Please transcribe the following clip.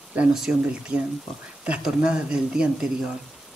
La noción del tiempo, trastornada desde el día anterior.